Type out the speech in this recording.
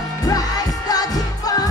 Christ the King.